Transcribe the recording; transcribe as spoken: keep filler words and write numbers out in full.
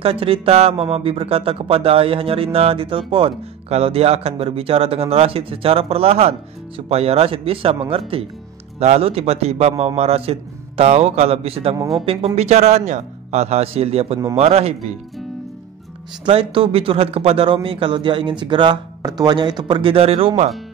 Singkat cerita, Mama Bi berkata kepada ayahnya Rina di telepon kalau dia akan berbicara dengan Rashid secara perlahan supaya Rashid bisa mengerti. Lalu tiba-tiba Mama Rashid tahu kalau Bi sedang menguping pembicaraannya. Alhasil dia pun memarahi Bi. Setelah itu Bi curhat kepada Romi kalau dia ingin segera mertuanya itu pergi dari rumah.